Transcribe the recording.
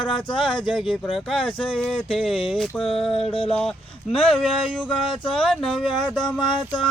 जगी प्रकाश येथे पडला. नव्या युगाचा नव्या दमाचा.